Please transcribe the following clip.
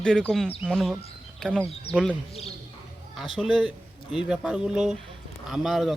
এরকম মনোভাব কেন বললেন? আসলে এই ব্যাপারগুলো আমার।